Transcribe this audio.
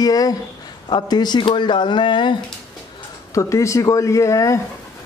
ये अब तीसरी कॉइल डालना है, तो तीसरी कॉइल ये है।